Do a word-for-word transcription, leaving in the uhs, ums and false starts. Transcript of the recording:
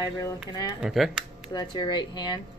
We're looking at. Okay. So that's your right hand.